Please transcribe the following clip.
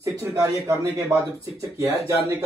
शिक्षण कार्य करने के बाद जब शिक्षक यह जानने का।